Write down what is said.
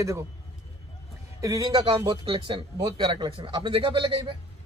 देखो वीविंग का काम, बहुत कलेक्शन, बहुत प्यारा कलेक्शन। आपने देखा पहले कहीं पे?